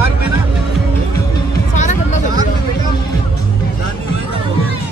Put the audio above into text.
सारा गंदा कर दिया।